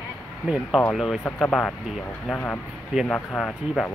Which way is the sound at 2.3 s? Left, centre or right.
Left.